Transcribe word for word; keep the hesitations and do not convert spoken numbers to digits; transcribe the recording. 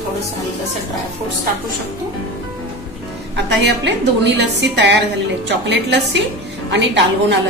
थोडंसं हलकंसं ड्रायफ्रुट्स टाकू शकतो. आता हे आपले दोन्ही लस्सी तयार झालेले आहेत, चॉकलेट लस्सी आणि डालगोना.